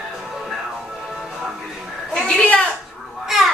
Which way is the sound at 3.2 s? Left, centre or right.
Centre.